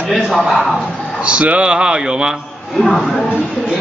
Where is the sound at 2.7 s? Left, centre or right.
Centre.